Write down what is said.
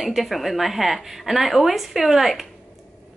Different with my hair, and I always feel like